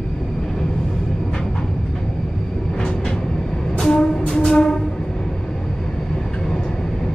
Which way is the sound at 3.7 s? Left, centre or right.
Centre.